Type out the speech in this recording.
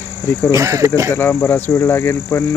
Recover होण्यासाठी तर त्याला बराच वेळ लागेल, पण.